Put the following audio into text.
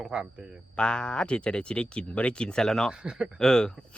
2-3 ปี ป๊าด ที่จะได้ สิได้กิน บ่ได้กินซะแล้วเนาะ เออ